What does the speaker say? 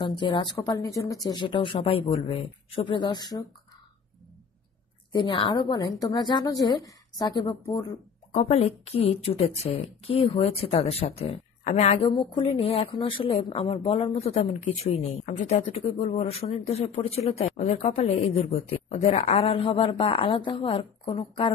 যে রাজকপাল নিয়ে জন্মেছে সেটাও সবাই বলবে। সুপ্রিয় দর্শক, তিনি আরো বলেন, তোমরা জানো যে সাকিব অপুর কপালে কি জুটেছে, কি হয়েছে তাদের সাথে। আমি আগেও মুখ খুলিনি, এখন আসলে আমার বলার মতো তেমন কিছুই নেই। আমি শুধু এতটুকুই বলবো, ওরা শনির দশায় পড়েছিল, তাই ওদের কপালে এই দুর্গতি। ওদের আড়াল হবার বা আলাদা হওয়ার কোনো কারণ।